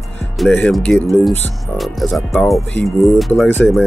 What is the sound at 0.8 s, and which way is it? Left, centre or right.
Speech, centre.